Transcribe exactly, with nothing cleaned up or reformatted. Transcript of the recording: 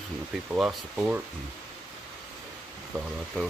and the people I support, and thought I'd throw